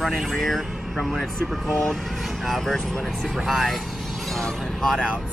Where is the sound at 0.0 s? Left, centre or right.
Centre.